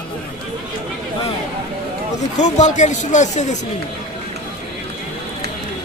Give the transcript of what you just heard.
হ্যাঁ, খুব ভালো খেলেছিল, এসে গেছিলি।